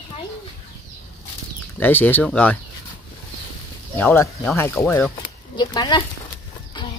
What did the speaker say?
Để xịa xuống rồi. Nhổ lên, nhổ hai củ này luôn. Giật mạnh lên.